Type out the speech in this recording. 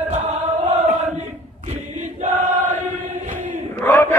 रावली की जाई।